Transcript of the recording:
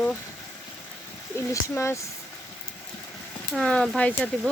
ইলিশ মাছ ভাইজা দিব।